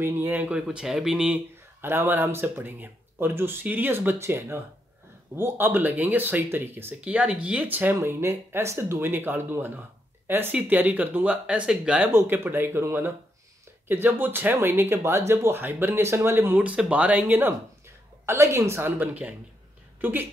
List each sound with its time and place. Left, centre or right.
0.0 s speech: right
0.5 s speech: centre
1.8 s speech: right
7.0 s speech: centre
7.7 s speech: right
8.0 s speech: right; by 12.1 s centre
12.1 s speech: right
15.9 s speech: right
16.5 s speech: right
18.2 s speech: right
18.8 s speech: right